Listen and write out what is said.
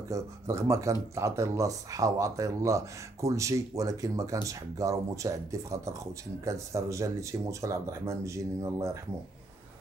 رغم كانت عطي الله الصحة وعطي الله كل شيء، ولكن ما كانش حقار ومتعدي في خاطر خوتي. كان الرجال اللي تيموتوا على عبد الرحمن مجينين الله يرحمه.